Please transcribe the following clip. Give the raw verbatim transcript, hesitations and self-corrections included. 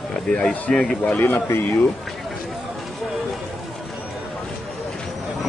Des Haïtiens qui vont aller dans le pays.